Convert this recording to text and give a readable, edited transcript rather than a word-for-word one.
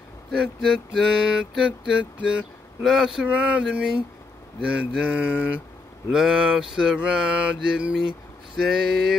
Dun, dun, dun, dun, dun, dun. Love surrounded me. Dun, dun. Love surrounded me. Stay.